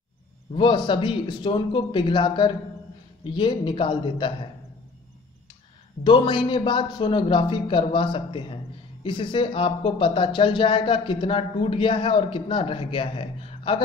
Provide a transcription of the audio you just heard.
वह सभी स्टोन को पिघलाकर ये निकाल देता है। 2 महीने बाद सोनोग्राफी करवा सकते हैं। इससे आपको पता चल जाएगा कितना टूट गया है और कितना रह गया है। अगर।